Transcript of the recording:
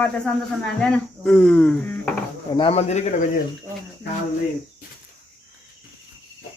பார்த்த சந்தோஷம் தானே. நான் வந்து இருக்கட்டும் கொஞ்சம். காலையில.